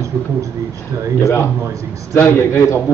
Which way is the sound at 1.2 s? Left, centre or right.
Left.